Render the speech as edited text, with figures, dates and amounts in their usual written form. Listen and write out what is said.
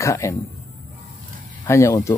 Hanya untuk